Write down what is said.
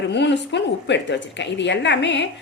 ஒரு 3 ஸ்பூன் உப்பு எடுத்து வச்சுருக்கேன். இது எல்லாமே